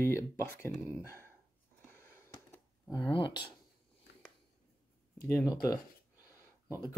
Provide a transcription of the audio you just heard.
Buffkin. All right. Again, not the